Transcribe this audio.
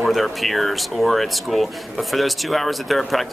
Or their peers or at school. But for those 2 hours that they're at practice,